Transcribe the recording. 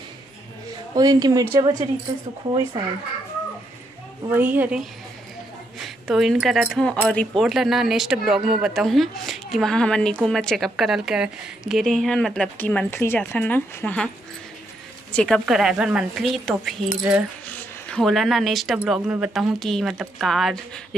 वो दिन के मिर्चा बचे रहिस ते सुखोय शायद, वही हरे। तो इन करत हूँ और रिपोर्ट ला ना नेक्स्ट ब्लॉग में बताहूँ कि वहाँ हमन निकू में चेकअप कराल गे रहे हन, मतलब कि मंथली जाथन ना वहाँ चेकअप कराए बर मंथली। तो फिर ओला ना नेक्स्ट ब्लॉग में बताहूँ कि मतलब का।